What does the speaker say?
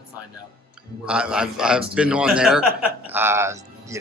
Find out. I've been on there.